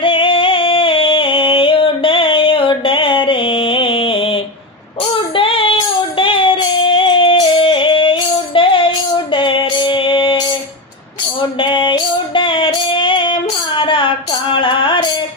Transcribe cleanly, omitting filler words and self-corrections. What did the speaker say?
रे, उड़े उड़े रे, उड़े उड़े रे, उड़े उड़े रे, उड़े उड़े रे मारा काला रे।